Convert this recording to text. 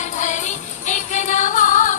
घरी एक नवा.